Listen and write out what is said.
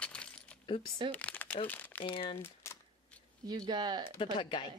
Oops. Oh. Oh, and you got the pug guy.